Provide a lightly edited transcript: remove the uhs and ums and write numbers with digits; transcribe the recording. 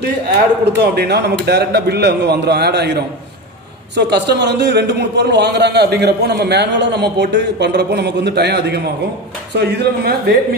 Add கொடுத்தோம் அப்படின்னா நமக்கு டேரெக்டாக பில்லு அங்கே வந்துடும், ஆட் ஆகிரும். ஸோ கஸ்டமர் வந்து 2-3 பொருள் வாங்குறாங்க அப்படிங்கிறப்போ நம்ம மேனுவலாக நம்ம போட்டு பண்ணுறப்போ நமக்கு வந்து டைம் அதிகமாகும். ஸோ இதில் நம்ம வெயிட்.